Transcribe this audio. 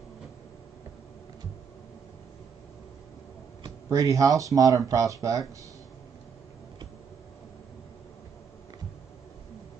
Brady House, Modern Prospects.